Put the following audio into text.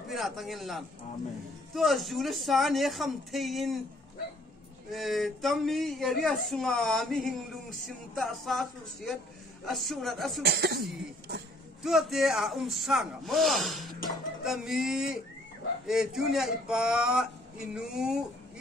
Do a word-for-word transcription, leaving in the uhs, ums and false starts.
Pina tangin lan. Amen. Tua zule sa ne kham thein tami area sunga mi hinglung sim ta sa su siat asunat asu si tua te a um sanga mo tami e dunia ipa inu.